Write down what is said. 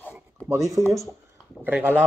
Modiphius regalaba.